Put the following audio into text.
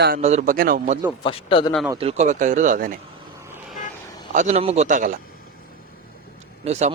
ಅನ್ನೋದ್ರ ಬಗ್ಗೆ ನಾವು ಮೊದಲು ಫಸ್ಟ್ ಅದನ್ನು ನಾವು ತಿಳ್ಕೊಬೇಕಾಗಿರೋದು ಅದೇನೆ. ಅದು ನಮಗೆ ಗೊತ್ತಾಗಲ್ಲ. ನೀವು.